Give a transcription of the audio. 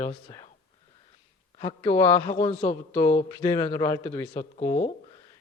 되었어요. 학교와 학원 수업도 비대면으로 할 때도 있었고,